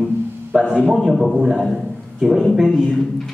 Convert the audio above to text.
Patrimonio popular que va a impedir